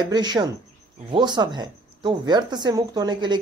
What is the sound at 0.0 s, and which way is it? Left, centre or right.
Speech, centre.